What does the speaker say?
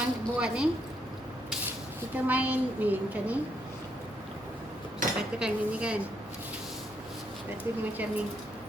Buat ni, kita main ni macam ni. Katakan gini kan. Lepas tu ni macam ni.